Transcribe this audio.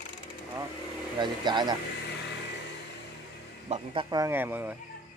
Đó, rồi chạy nè, bật tắt nó nghe mọi người.